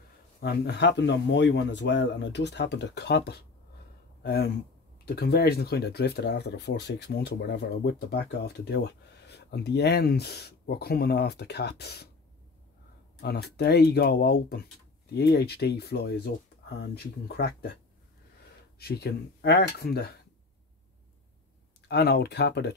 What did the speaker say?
And it happened on my one as well, and I just happened to cop it. The conversion kind of drifted after the first 6 months or whatever. I whipped the back off to do it, and the ends were coming off the caps. And if they go open, the EHT flies up and she can crack she can arc from the anode cap of the